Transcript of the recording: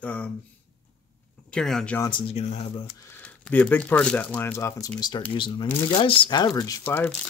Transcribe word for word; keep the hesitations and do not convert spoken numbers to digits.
Um, Kerryon Johnson's gonna have a be a big part of that Lions offense when they start using him. I mean, the guys average five.